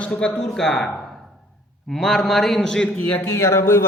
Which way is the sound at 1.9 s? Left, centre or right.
Centre.